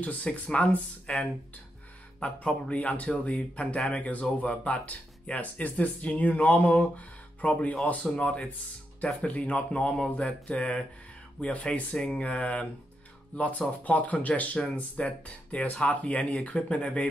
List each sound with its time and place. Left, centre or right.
0.0 s speech: left
2.2 s speech: left